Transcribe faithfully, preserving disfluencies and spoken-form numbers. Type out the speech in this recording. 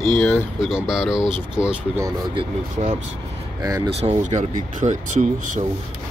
End, we're gonna buy those. Of course, we're gonna get new clamps, and this hole's gotta be cut too. So.